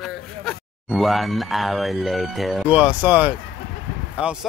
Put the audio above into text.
1 hour later. Go outside. Outside.